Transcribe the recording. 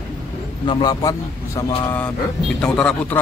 68 sama Bintang Utara Putra.